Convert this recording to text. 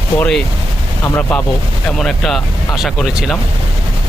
পরে আমরা পাবো এমন একটা আশা করেছিলাম।